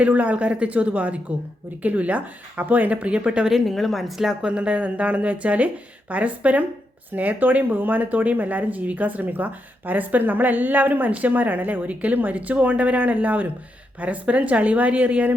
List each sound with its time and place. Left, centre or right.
0.0 s speech: right
3.5 s speech: centre
4.4 s speech: right